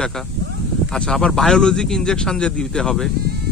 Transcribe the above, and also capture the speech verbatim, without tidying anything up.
টাকা। আচ্ছা, আবার বায়োলজিক ইনজেকশন যে দিতে হবে।